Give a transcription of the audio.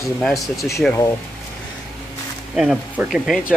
is a mess. It's a shithole. And a freaking paint job.